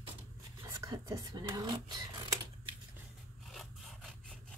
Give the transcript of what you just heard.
Let's cut this one out.